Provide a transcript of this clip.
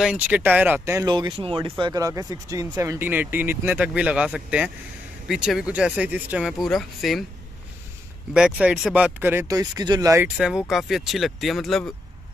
Inch के tyre आते हैं, लोग इसमें मॉडिफाई करा के 16, 17, 18 इतने तक भी लगा सकते हैं। पीछे भी कुछ ऐसा ही सिस्टम है पूरा same. Back side से बात करें तो इसकी जो लाइट्स हैं वो काफ़ी अच्छी लगती है, मतलब।